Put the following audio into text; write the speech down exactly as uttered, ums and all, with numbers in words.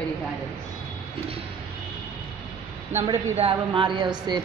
പരിഹാരം. നമ്മുടെ പിതാവ് മാർ യൗസേപ്പ്.